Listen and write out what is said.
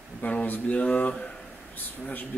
On balance bien, on se lâche bien.